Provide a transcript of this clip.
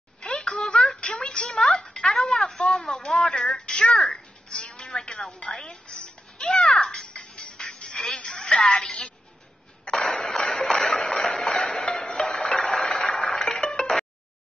Hey, Clover, can we team up? I don't want to fall in the water. Sure. Do you mean like an alliance? Yeah! Hey, fatty.